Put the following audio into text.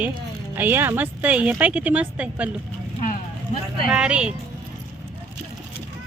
अय्या, मस्त आहे. हे पाय, किती मस्त आहे पल्लू. मस्त. भारी.